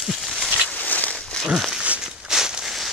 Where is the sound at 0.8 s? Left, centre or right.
Left.